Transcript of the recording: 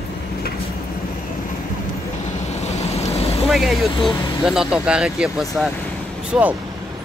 Como é que é YouTube? Grande autocarro aqui a passar. Pessoal,